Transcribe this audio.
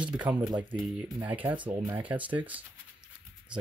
Used to become with like the Mad Catz, the old Mad Catz sticks. It's